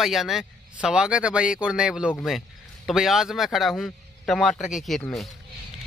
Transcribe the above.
भैया ने स्वागत है भाई एक और नए व्लॉग में। तो भाई आज मैं खड़ा हूँ टमाटर के खेत में।